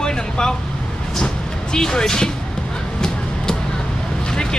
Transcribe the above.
买两包鸡腿丁。这。